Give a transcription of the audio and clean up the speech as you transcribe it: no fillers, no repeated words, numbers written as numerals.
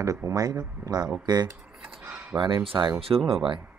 Được một máy rất là ok và anh em xài còn sướng là vậy.